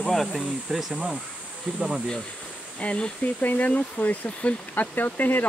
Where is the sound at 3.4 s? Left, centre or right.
Left.